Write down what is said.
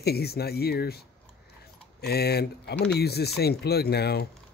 Days, not years. And I'm gonna use this same plug now.